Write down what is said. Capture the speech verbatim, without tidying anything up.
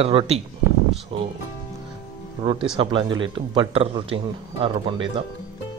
ரொட்டி. ஸோ ரொட்டி சாப்பிட்லான்னு சொல்லிட்டு பட்டர் ரொட்டின்னு ஆர்டர் பண்ணியிருந்தோம்.